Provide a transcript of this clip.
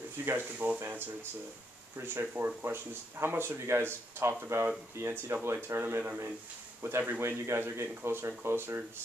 If you guys could both answer, it's a pretty straightforward question. Just how much have you guys talked about the NCAA tournament? I mean, with every win, you guys are getting closer and closer.